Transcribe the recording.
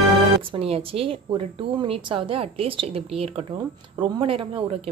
நல்லா மிக்ஸ் பண்ணியாச்சு. ஒரு 2 மினிட்ஸ் ஆகுது அட்லீஸ்ட் இது இப்படியே இருக்கட்டும். ரொம்ப நேரம்லாம் ஊற வைக்க.